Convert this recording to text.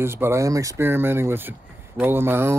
But I am experimenting with rolling my own.